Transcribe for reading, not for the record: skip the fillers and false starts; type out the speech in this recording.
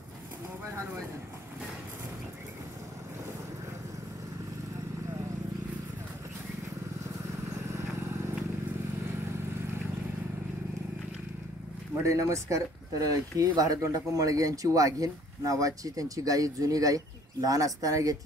Mobile हलवायचा. म्हणजे नमस्कार. तर ही भारत धोंडाप्पा मळगे यांची वाघीण नावाची त्यांची गाई, जुनी गाई, लहान असताना घेतली.